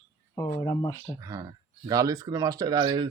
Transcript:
ও Ram master. হ্যাঁ, girl স্কুলের master আর এই।